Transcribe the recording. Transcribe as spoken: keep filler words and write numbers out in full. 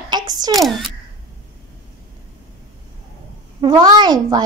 X-ray. Y. Y.